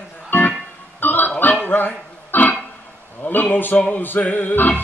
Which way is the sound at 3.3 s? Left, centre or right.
Left.